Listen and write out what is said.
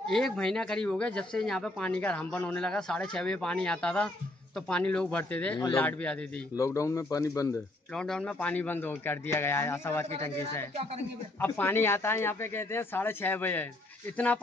एक महीना करीब हो गया जब से यहाँ पे पानी का रामबन होने लगा। 6:30 बजे पानी आता था तो पानी लोग भरते थे और लाइट भी आती थी। लॉकडाउन में पानी बंद है। लॉकडाउन में पानी बंद कर दिया गया है आशाबाद की टंकी से। अब पानी आता है यहाँ पे, कहते हैं 6:30 बजे। इतना।